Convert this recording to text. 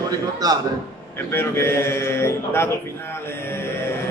Ricordare. È vero che il dato finale